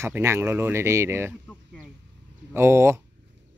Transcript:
เข้าไปนั่งโลโลเลเลเด้อ ตกใจ โอ้